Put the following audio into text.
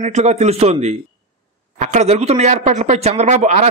అయినట్లుగా తెలుస్తోంది. అక్కడ జరుగుతున్న ఏర్పాట్లపై చంద్రబాబు ఆరా